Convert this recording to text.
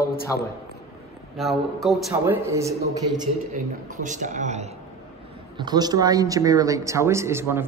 Gold Tower. Now, Gold Tower is located in Cluster I. Now, Cluster I in Jumeira Lake Towers is one of